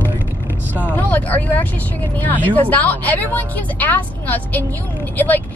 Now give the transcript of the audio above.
Like, stop. No, like, are you actually stringing me on? Because now everyone keeps asking us, and you, like,